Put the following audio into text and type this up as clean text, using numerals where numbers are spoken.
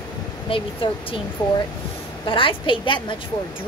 Maybe 13 for it. But I've paid that much for a